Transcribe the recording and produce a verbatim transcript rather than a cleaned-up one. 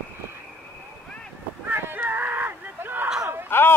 Out.